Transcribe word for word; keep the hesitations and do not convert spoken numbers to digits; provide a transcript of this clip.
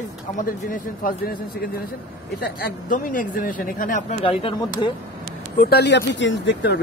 আমাদের generation, first generation, second generation, এটা একদমই নেক্সট জেনারেশন। এখানে আপনার গাড়িটার মধ্যে টোটালি আপনি চেঞ্জ দেখতে পারবেন।